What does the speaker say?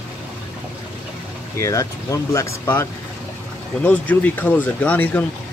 Yeah, that's one black spot. When those juvie colors are gone, he's gonna